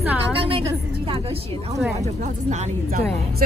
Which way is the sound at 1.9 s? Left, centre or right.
Right.